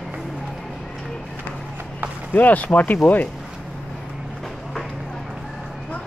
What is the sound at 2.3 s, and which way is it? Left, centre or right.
Speech, left.